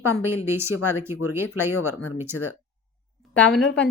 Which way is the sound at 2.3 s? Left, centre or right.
Left.